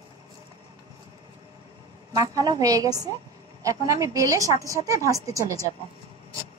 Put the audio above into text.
মাখানো হয়ে গেছে। এখন আমি বেলে সাথে সাথে ভাজতে চলে যাব।